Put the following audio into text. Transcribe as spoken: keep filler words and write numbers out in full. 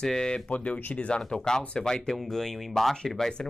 Poder utilizar no teu carro, você vai ter um ganho embaixo, ele vai ser